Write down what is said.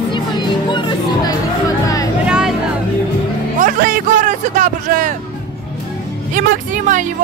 Максима и Егора сюда не хватает. Реально. Можно Егора сюда уже? И Максима его.